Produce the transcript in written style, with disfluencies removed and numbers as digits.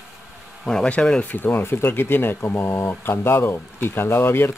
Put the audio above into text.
Bueno, vais a ver el filtro. Bueno, el filtro aquí tiene como candado y candado abierto.